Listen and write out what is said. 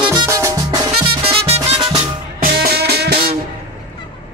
(no speech)